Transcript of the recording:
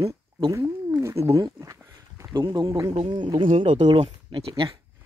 Đúng hướng đầu tư luôn anh chị nhé.